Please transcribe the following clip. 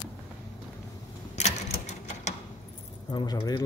Vamos a abrirlo.